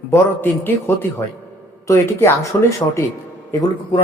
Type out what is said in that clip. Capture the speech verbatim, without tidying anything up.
বড় তিনটি ক্ষতি হয়। তো এটি কি আসলেই সঠিক? এগুলো কি?